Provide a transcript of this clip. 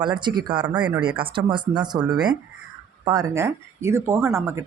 வளர்ச்சிக்கு காரணம் என்னுடைய கஸ்டமர்ஸ்ன்னு தான் சொல்லுவேன். பாருங்கள், இது போக நம்மக்கிட்ட.